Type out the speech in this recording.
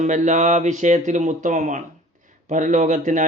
എല്ലാ വിഷയത്തിലും ഉത്തമമാണ്. പരലോകത്തിനായി.